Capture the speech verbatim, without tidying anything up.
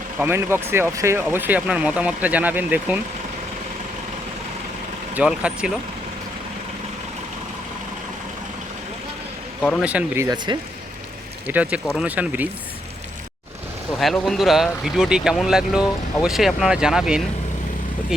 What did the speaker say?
Comment বক্সে অবশ্যই অবশ্যই আপনার মতামতটা জানাবেন। দেখুন জল খাচ্ছিল। করোনেশন ব্রিজ আছে, এটা হচ্ছে করোনেশন ব্রিজ। তো হ্যালো বন্ধুরা, ভিডিওটি কেমন লাগলো অবশ্যই আপনারা জানাবেন। তো।